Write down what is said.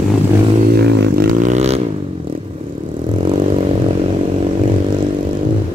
(no speech)